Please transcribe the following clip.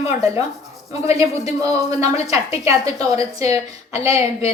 ഉണ്ടല്ലോ, നമുക്ക് വലിയ നമ്മൾ ചട്ടിക്കകത്തിട്ട് ഉരച്ച് അല്ലെ.